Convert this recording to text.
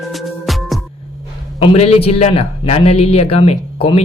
અમરેલી જિલ્લાના નાના લીલિયા ગામે કોમી